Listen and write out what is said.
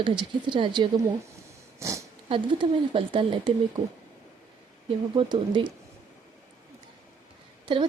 గజకేసరి రాజయోగము అద్భుతమైన ఫలితాలను అయితే మీకు ఇవ్వబోతుంది. తర్వాత.